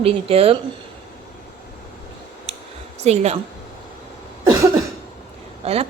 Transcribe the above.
அப்படின்ட்டு, சரிங்களா? அதெல்லாம்.